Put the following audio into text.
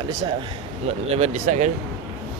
Decide. Never decide kan.